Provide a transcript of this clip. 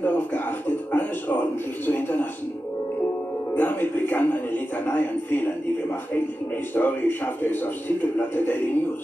Darauf geachtet, alles ordentlich zu hinterlassen. Damit begann eine Litanei an Fehlern, die wir machten. Die Story schaffte es aufs Titelblatt der Daily News.